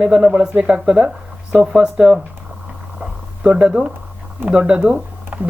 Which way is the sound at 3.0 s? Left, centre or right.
Centre.